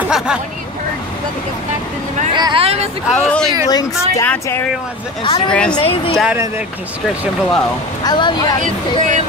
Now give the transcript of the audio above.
One of you turds is gonna get smacked in the mouth. Yeah, Adam is the coolest I will leave dude. links down to everyone's Instagrams down in the description below. I love you, Adam. Instagram.